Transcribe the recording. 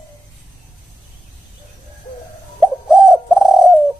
(no speech)